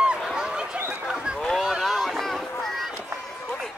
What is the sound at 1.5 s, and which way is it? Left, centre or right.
Boat, centre.